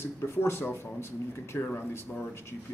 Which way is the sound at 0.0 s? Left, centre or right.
Left.